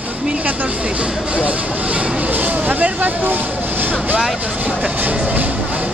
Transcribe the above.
2014. A ver, vas tú. Bye, 2014.